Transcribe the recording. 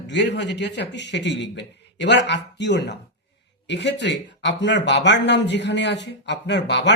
দুইয়ের ঘরে যেটি আছে আপনি সেটিই লিখবেন। এবার আত্মীয়র নাম, এক্ষেত্রে আপনার বাবার নাম যেখানে আছে আপনার বাবার।